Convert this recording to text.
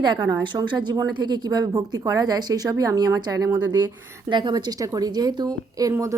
দেখানো হয়। সংসার জীবনে থেকে কীভাবে ভক্তি করা যায় সেই সবই আমি আমার চ্যানেলের মধ্যে দিয়ে দেখাবার চেষ্টা করি। যেহেতু এর মধ্যে।